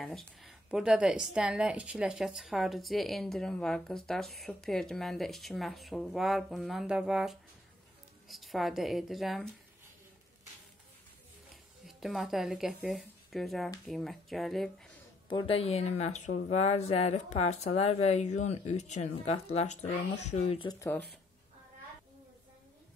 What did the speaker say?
Burada da istənilən iki ləkə çıxarıcıya endirim var qızlar. Superdir. Məndə iki məhsul var. Bundan da var. İstifadə edirəm. 7 manat 50 qəpik gözəl qiymət gəlib. Burada yeni məhsul var. Zərif parçalar və yun üçün qatlaşdırılmış yuyucu toz.